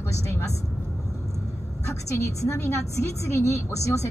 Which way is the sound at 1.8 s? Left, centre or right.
Left.